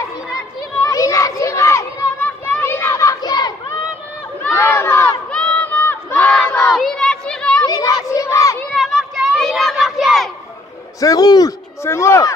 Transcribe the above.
Il a tiré. Il a tiré. Il a marqué. Il a marqué. Maman. Maman. Il a tiré. Il a tiré. Il a marqué. Il a marqué. C'est rouge, c'est noir.